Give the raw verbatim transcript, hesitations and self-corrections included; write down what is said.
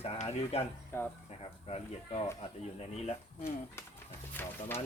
ษาหารือกัน ครับ นะครับรายละเอียดก็อาจจะอยู่ในนี้แหละ อืม ก็ประมาณ